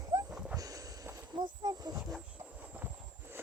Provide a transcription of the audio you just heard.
Mısır pişmiş.